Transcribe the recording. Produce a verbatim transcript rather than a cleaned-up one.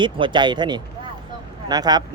ดหัวใจท่านี่ นะครับ